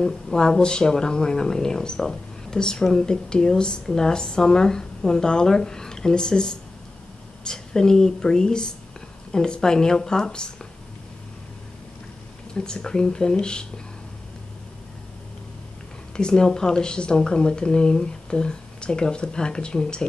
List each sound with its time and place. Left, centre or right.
0.0 s speech: centre
12.5 s speech: centre
16.2 s speech: centre